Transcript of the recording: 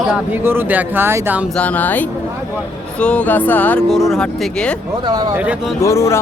গাভী গরু দেখাই, দাম জানাই চৌগাছার গরুর হাট থেকে। গরুর।